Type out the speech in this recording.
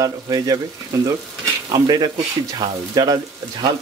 হয়ে যাবে সুন্দর। আমরা এটা করছি ঝাল, যারা ঝাল।